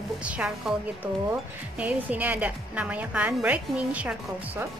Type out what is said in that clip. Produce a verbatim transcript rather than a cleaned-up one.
Charcoal gitu. Nah, ini di sini ada namanya kan, Brightening Charcoal Soap.